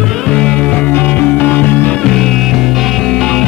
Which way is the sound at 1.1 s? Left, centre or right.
Left.